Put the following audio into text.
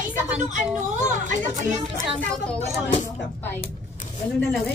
Isa ko nung ano, alam ko yung Umpisahan ko to, walang ano, pie. Ano na lang.